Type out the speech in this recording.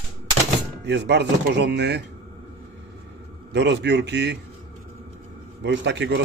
Jest bardzo porządny do rozbiórki, bo już takiego